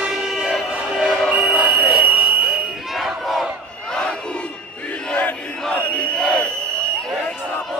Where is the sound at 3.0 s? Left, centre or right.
Centre.